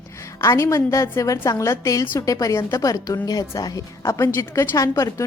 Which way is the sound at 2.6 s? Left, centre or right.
Left.